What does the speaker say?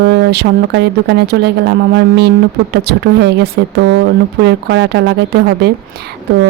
স্বর্ণকারের দোকানে চলে গেলাম। আমার মেয়ের নুপুরটা ছোট হয়ে গেছে, তো নুপুরের কড়াটা লাগাইতে হবে। তো।